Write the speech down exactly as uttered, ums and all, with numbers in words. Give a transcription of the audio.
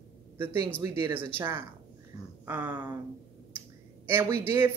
the things we did as a child. Mm. Um, and we did.